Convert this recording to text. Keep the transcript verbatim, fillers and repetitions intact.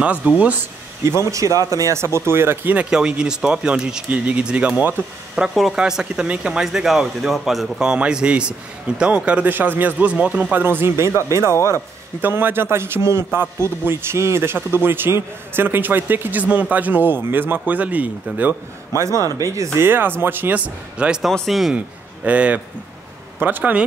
Nas duas. E vamos tirar também essa botoeira aqui, né, que é o Igni Stop, onde a gente liga e desliga a moto, pra colocar essa aqui também, que é mais legal, entendeu, rapaziada? Colocar uma mais race. Então eu quero deixar as minhas duas motos num padrãozinho bem da, bem da hora. Então não vai adiantar a gente montar tudo bonitinho, deixar tudo bonitinho, sendo que a gente vai ter que desmontar de novo, mesma coisa ali, entendeu? Mas, mano, bem dizer, as motinhas já estão assim, é, praticamente.